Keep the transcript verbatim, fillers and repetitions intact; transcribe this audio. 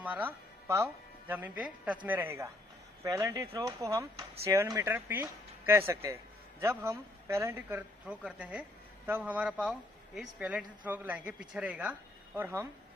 हमारा पाँव जमीन पे टच में रहेगा। पेनल्टी थ्रो को हम seven metre P कह सकते हैं। जब हम पेनल्टी कर, थ्रो करते हैं तब हमारा पाँव इस penalty throw line के पीछे रहेगा और हम।